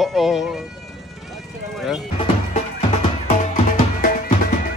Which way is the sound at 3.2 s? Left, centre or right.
Left.